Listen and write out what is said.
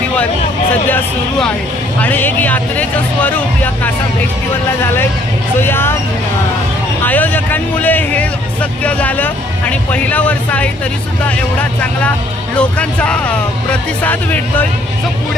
Festival सध्या सुरू आहे आणि एक यात्रेचं स्वरूप या कासा फेस्टिवलला झालं आहे. सो या आयोजकांमुळे हे शक्य झालं आणि पहिला वर्ष आहे तरीसुद्धा एवढा चांगला लोकांचा प्रतिसाद भेटतोय. सो पुढे.